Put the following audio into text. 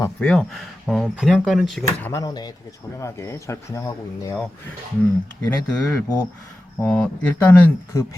같고요. 분양가는 지금 4만원에 되게 저렴하게 잘 분양하고 있네요. 얘네들 뭐 일단은 그